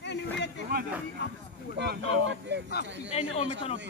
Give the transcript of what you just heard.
Anyhow mi turn up.